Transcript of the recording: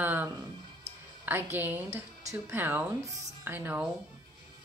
I gained 2 pounds. I know.